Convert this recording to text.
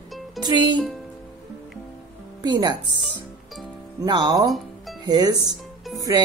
3 peanuts. Now his friend.